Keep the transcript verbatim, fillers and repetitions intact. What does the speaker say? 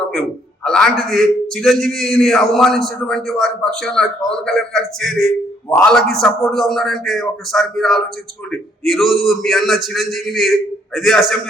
మేము. అలాంటిది చిరంజీవిని అవమానించినటువంటి వారి పక్షాన పవన్ కళ్యాణ్ గారు చేరి వాళ్ళకి సపోర్ట్ గా ఉన్నారంటే ఒకసారి మీరు ఆలోచించుకోండి. ఈ రోజు మీ అన్న చిరంజీవిని ఇదే అసెంబ్లీ.